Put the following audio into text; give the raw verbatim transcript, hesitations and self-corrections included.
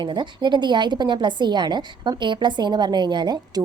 എന്നിട്ട് എന്ത് ചെയ്യുക? ഇതിപ്പോൾ ഞാൻ പ്ലസ് ചെയ്യുകയാണ്. അപ്പം A plus A എന്ന് പറഞ്ഞു കഴിഞ്ഞാൽ ടു.